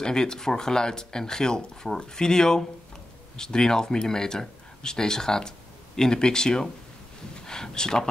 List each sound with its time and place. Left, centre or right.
0.0 s speech: centre